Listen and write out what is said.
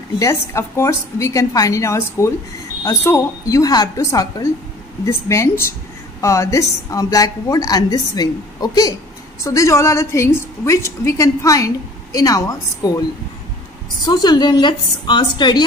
Desk, of course, we can find in our school. So you have to circle this bench, this blackboard and this swing. Okay, so these all are the things which we can find in our school. So children, let's study.